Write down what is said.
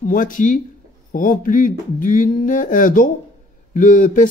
Moitié rempli d'eau. Le.